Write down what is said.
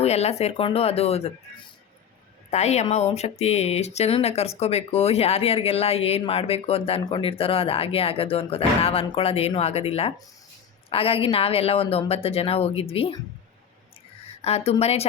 ಎಲ್ಲ ಸೇರಿಕೊಂಡು ಅದು ತಾಯಿ ಅಮ್ಮ ಓಂ ಶಕ್ತಿ ಎಷ್ಟು ಜನನ ಕರ್ಸ್ಕೋಬೇಕು, ಯಾರ್ಯಾರಿಗೆಲ್ಲ ಏನು ಮಾಡಬೇಕು ಅಂತ ಅಂದ್ಕೊಂಡಿರ್ತಾರೋ ಅದು ಹಾಗೇ ಆಗೋದು ಅನ್ಕೋತಾರೆ. ನಾವು ಅಂದ್ಕೊಳ್ಳೋದೇನೂ ಆಗೋದಿಲ್ಲ. ಹಾಗಾಗಿ ನಾವೆಲ್ಲ ಒಂದು 9 ಜನ ಹೋಗಿದ್ವಿ. ತುಂಬಾ.